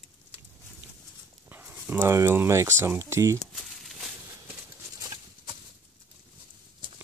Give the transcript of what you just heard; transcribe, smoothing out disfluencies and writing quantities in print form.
Now we will make some tea.